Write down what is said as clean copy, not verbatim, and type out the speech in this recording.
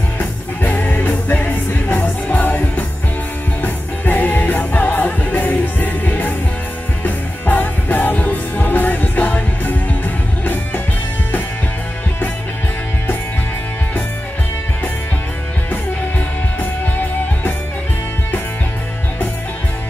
Vēju vēsi nav skaņ, vēja balta vēju zirgiem, pakalus no laimes skaņ.